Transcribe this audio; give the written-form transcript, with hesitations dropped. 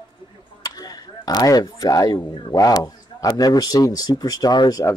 Wow. I've never seen superstars.